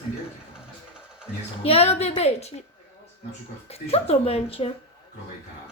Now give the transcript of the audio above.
Niewielki fundusz. Ja lubię być. Na przykład Kto to będzie? Krowej.